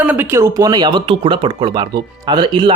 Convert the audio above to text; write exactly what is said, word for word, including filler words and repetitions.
ನಂಬಿಕೆಯ ರೂಪವನ್ನು ಯಾವತ್ತೂ ಕೂಡ ಪಡ್ಕೊಳ್ಬಾರ್ದು. ಆದರೆ ಇಲ್ಲ.